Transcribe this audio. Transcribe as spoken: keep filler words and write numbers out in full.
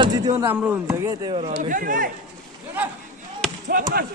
जित्यो भने राम्रो हुन्छ के, त्यही भएर भनेको।